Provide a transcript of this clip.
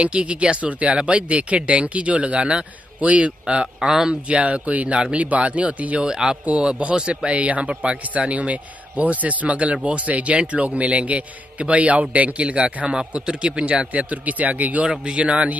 डंकी की क्या सूरत हाल है भाई? देखे डंकी जो लगाना कोई आम या कोई नॉर्मली बात नहीं होती। जो आपको बहुत से यहाँ पर पाकिस्तानियों में बहुत से स्मगलर, बहुत से एजेंट लोग मिलेंगे कि भाई आओ डंकी लगा के हम आपको तुर्की पहुँचाते हैं, तुर्की से आगे यूरोप, यूनान।